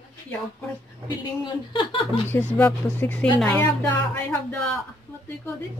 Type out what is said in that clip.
Yeah, of course, pilingon. She's back to 60 But now. I have the, what do you call this?